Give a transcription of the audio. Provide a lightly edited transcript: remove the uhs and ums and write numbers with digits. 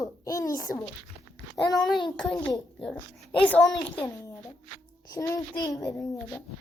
En iyisi bu. Ben onu ilk önce yüklüyorum. Neyse, onu yüklemeyin ya da. Şunu yükleyin verin ya da.